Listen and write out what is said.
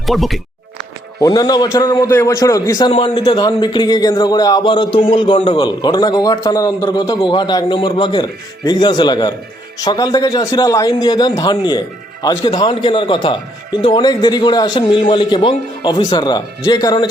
For booking. অন্যান্য বছরের মতো এবছরও কিষাণ মান্ডিতে ধান বিক্রিকে কেন্দ্র করে আবারও তুমুল গন্ডগোল। ঘটনা গোঘাট থানার অন্তর্গত গোঘাট ১ নম্বর ব্লকের ভিগদাস এলাকার। সকাল থেকে চাষিরা লাইন দিয়ে দেন ধান নিয়ে। আজকে ধান কেনার কথা, কিন্তু অনেক দেরি করে আসেন মিল মালিক এবং অফিসাররা, যে কারণে।